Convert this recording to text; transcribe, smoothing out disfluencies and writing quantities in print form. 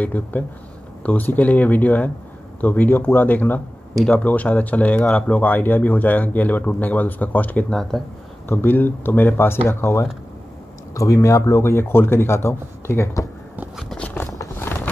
YouTube पे, तो उसी के लिए ये वीडियो है। तो वीडियो पूरा देखना, वीडियो आप लोगों को शायद अच्छा लगेगा और आप लोगों का आइडिया भी हो जाएगा गियर लीवर टूटने के बाद उसका कॉस्ट कितना आता है। तो बिल तो मेरे पास ही रखा हुआ है, तो अभी मैं आप लोगों को ये खोल के दिखाता हूँ, ठीक है।